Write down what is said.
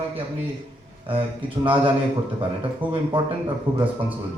কি আপনি কিছু না জানিয়ে করতে পারেন। এটা খুব ইম্পর্টেন্ট আর খুব রেসপন্সিবল।